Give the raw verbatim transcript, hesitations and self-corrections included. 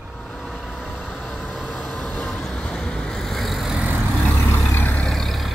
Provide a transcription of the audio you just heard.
(no speech)